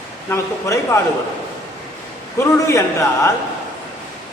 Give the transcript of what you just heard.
நமக்கு குறைபாடு வரும். குருடு என்றால்